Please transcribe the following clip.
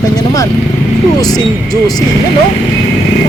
Kanya naman, juicy juicy, yan oh.